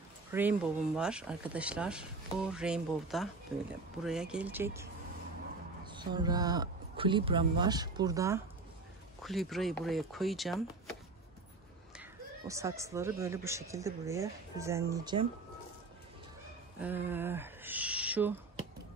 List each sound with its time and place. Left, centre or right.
0.3 s speech: centre
5.9 s speech: centre
9.2 s speech: centre
12.0 s speech: centre
16.8 s owl: centre